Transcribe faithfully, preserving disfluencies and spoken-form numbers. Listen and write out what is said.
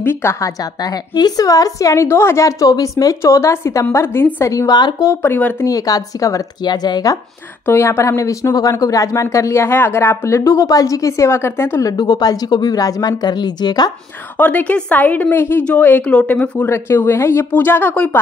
भी कहा जाता है। इस वर्ष यानी दो हज़ार चौबीस में चौदह सितंबर दिन शनिवार को परिवर्तनी एकादशी का व्रत किया जाएगा। तो यहाँ पर हमने विष्णु भगवान को विराजमान कर लिया है। अगर आप लड्डू गोपाल जी की सेवा करते हैं तो लड्डू गोपाल जी को भी विराजमान कर लीजिएगा। और देखिए साइड में ही जो एक लोटे में फूल रखे हुए हैं, ये पूजा का कोई